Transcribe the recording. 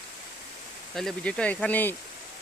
তাহলে ভিডিওটা এখানেই।